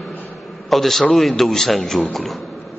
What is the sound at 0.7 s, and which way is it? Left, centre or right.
A man's voice, centre.